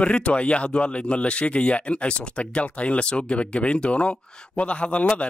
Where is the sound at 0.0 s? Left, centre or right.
Left.